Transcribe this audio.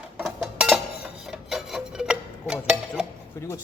꼽아주겠죠. 그리고.